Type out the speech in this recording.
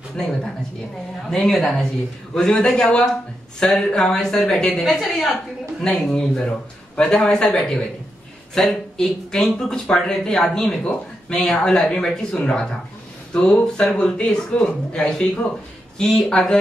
नहीं बताना चाहिए, नहीं बताना चाहिए। उस दिन पता क्या हुआ, सर हमारे सर बैठे थे। मैं चली जाती हूँ। नहीं नहीं करो, पता है हमारे सर बैठे हुए थे, सर एक कहीं पर कुछ पढ़ रहे थे, याद नहीं है मेरे को, मैं यहाँ लाइब्रेरी में बैठ के सुन रहा था। तो सर बोलते इसको, राजेश्वरी को, कि अगर।